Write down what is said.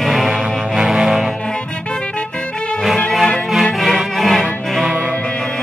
(no speech)